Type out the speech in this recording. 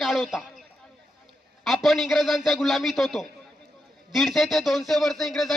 काळ होता. आपण इंग्रजांच्या गुलामीत होतो. 150 ते 200 वर्ष इंग्रजांनी.